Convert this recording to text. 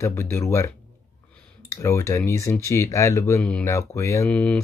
budurwar. Rahotanni sun ce ɗalibin na koyon.